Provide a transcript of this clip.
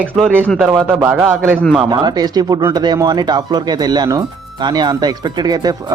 Explore చేసిన తర్వాత బాగా ఆకలేసింది మామ. చాలా టేస్టీ ఫుడ్ ఉంటదేమో అని టాప్ ఫ్లోర్ కి అయితే వెళ్ళాను. కానీ అంత ఎక్స్పెక్టెడ్ గా అయితే.